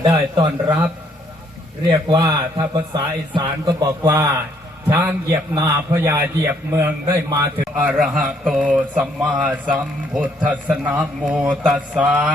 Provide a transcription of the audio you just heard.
ได้ต้อนรับ เรียกว่าถ้าภาษาอีสานก็บอกว่า ช้างเหยียบนาพญาเหยียบเมืองได้มาถึงอรหะโตสัมมาสัมพุทธัสสะนะโมตัสสะ